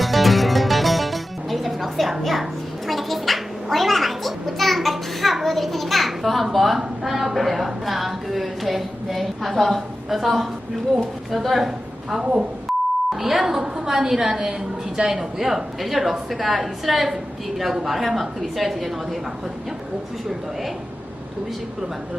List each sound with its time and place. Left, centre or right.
0.0 s music: centre
6.7 s a woman's voice: centre
12.2 s speech: centre
12.7 s beep: centre
13.1 s a woman's voice: centre